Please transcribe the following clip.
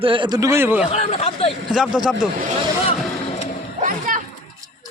এতটুকুই যাবো। চাপ তো, চাপ তো।